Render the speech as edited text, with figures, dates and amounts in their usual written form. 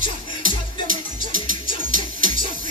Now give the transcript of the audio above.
Shot, shot them, shot, shot, shot, shot.